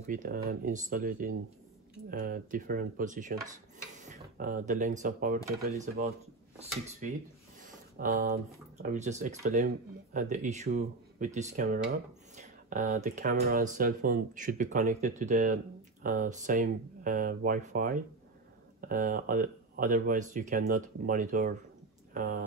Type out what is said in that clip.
It and install it in different positions. The length of power cable is about 6 feet. I will just explain the issue with this camera. The camera and cell phone should be connected to the same Wi-Fi. Otherwise you cannot monitor.